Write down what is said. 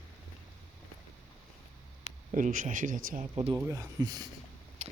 Rusza się ta cała podłoga.